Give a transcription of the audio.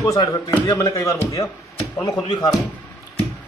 कोई side effect नहीं दिया, मैंने कई बार बोल दिया और मैं खुद भी खा रहा हूँ।